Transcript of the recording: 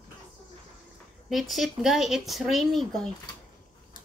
Let's eat, guys. It's rainy, guys.